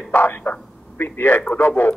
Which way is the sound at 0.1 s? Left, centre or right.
Left.